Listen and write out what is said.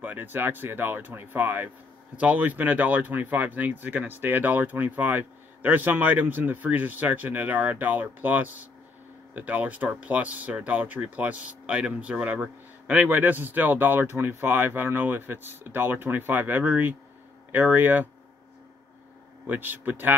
But it's actually $1.25. It's always been $1.25. I think it's going to stay $1.25. There are some items in the freezer section that are $1 plus, the dollar store plus or Dollar Tree plus items or whatever. But anyway, this is still $1.25. I don't know if it's $1.25 every area, which with tax.